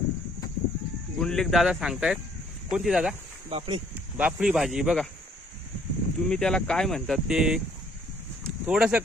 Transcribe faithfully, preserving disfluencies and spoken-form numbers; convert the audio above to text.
गुंडलिक दादा सांगतायत. कोणती दादा? बापडी. बाफळी भाजी. बघा, तुम्ही त्याला काय म्हणतात ते थोडंसं.